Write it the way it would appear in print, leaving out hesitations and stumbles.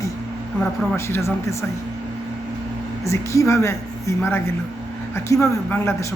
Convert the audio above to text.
আমরা প্রবাসীরা জানতে চাই যে কিভাবে এই মারা গেল আর কিভাবে বাংলাদেশ।